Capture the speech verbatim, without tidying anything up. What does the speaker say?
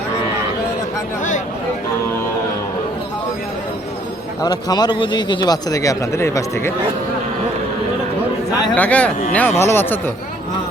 আমরা খামার উপযোগী কিছু বাচ্চা দেখি আপনাদের এই পাশ থেকে। কাকা, নেওয়া ভালো বাচ্চা তো।